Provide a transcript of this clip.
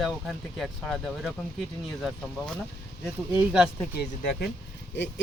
দাও, ওখান থেকে এক ছড়া দাও, এরকম কেটে নিয়ে যাওয়ার সম্ভাবনা। যেহেতু এই গাছ থেকে এই যে দেখেন।